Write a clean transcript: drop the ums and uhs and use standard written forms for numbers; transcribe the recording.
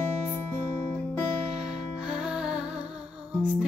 I'll